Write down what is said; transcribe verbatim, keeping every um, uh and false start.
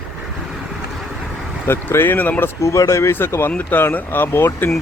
Crane നമ്മുടെ scuba divers ഒക്കെ വന്നിട്ടാണ് ആ ബോട്ടിന്റെ.